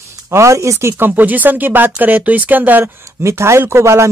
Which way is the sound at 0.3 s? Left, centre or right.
Right.